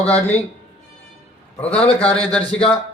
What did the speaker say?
గారిని, ప్రధాన కార్యదర్శిగా.